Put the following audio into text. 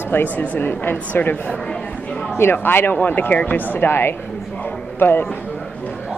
Places and sort of, I don't want the characters to die, but.